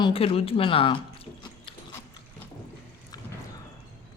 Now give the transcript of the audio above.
মুখে রুচবে না।